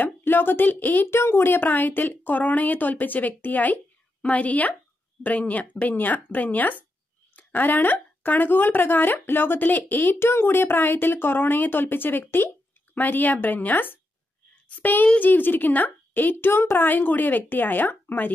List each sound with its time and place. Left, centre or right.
0.0 s a woman's voice: left